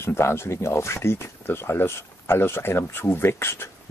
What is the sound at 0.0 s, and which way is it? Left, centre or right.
Speech, left.